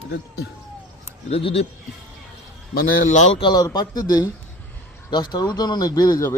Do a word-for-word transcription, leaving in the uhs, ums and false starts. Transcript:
এটা এটা যদি মানে লাল কালার পাকতে দেই, গাছটার ওজন অনেক বেড়ে যাবে।